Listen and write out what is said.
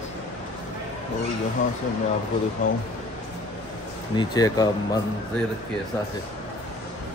और यहाँ से मैं आपको दिखाऊं नीचे का मंज़र कैसा है।